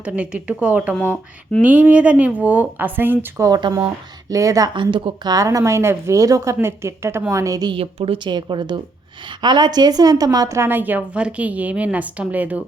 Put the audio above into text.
తిట్టుకోవటమో, నీ మీద నువ్వు అసహించుకోవటమో, లేదా అందుకు కారణమైన వేరొకరిని తిట్టటమో అనేది ఎప్పుడూ చేయకూడదు. అలా చేసినంత మాత్రాన ఎవ్వరికీ ఏమీ నష్టం లేదు.